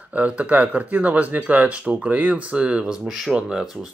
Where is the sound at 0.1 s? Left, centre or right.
Right.